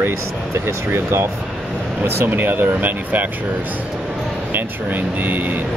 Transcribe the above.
Embrace the history of golf with so many other manufacturers entering the